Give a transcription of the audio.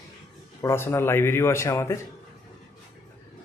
পড়াশোনার লাইব্রেরিও আছে আমাদের।